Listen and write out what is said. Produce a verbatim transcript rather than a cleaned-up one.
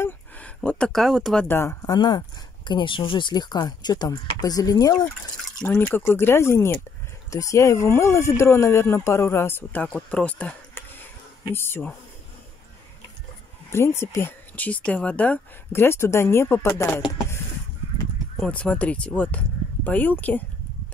Вот такая вот вода. Она, конечно, уже слегка, что там, позеленела, но никакой грязи нет. То есть я его мыла ведро, наверное, пару раз. Вот так вот просто. И все. В принципе, чистая вода. Грязь туда не попадает. Вот, смотрите, вот поилки.